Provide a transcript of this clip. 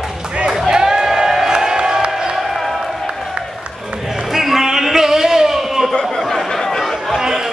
And I know.